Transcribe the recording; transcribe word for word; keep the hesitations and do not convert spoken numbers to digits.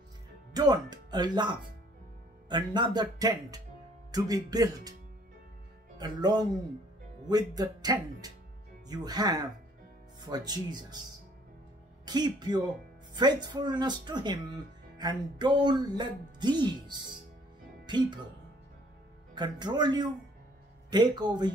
Don't allow another tent to be built along with the tent you have for Jesus. Keep your faithfulness to Him and don't let these people control you, take over.